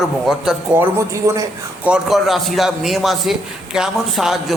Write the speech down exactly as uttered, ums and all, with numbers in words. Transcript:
অর্থাৎ কর্মজীবনে কর্কট রাশিরা মে মাসে কেমন সাহায্য।